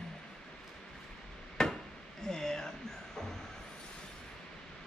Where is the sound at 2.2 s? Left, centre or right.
Centre.